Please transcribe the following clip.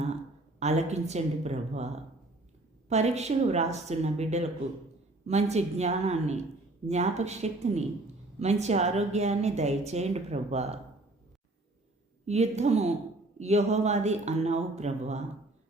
ఆలకించండి ప్రభువా. పరీక్షలు వ్రాస్తున్న బిడ్డలకు మంచి జ్ఞానాన్ని, జ్ఞాపకశక్తిని, మంచి ఆరోగ్యాన్ని దయచేయండి ప్రభువా. యుద్ధము యెహోవాది అన్నావు ప్రభువా.